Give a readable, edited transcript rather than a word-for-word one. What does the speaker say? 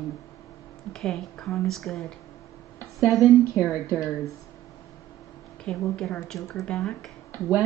Okay, Kong is good. 7 characters. Okay, we'll get our joker back.